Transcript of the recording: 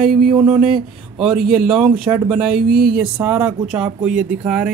हुई उन्होंने और ये लॉन्ग शर्ट बनाई हुई है। ये सारा कुछ आपको ये दिखा रहे हैं।